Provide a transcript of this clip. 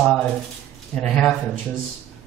5.5 inches.